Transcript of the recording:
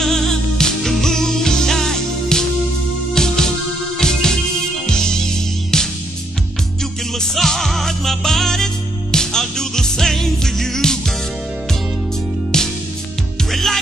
The moonlight. You can massage my body, I'll do the same for you. Relax.